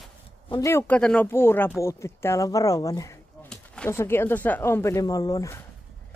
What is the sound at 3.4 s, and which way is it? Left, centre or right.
Speech, centre.